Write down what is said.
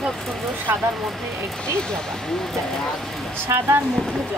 খুব সুন্দর সাদার মধ্যে একটি জবা, সাদার মধ্যে।